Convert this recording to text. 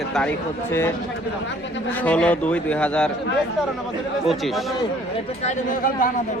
তারিখ হচ্ছে 16/2/2025।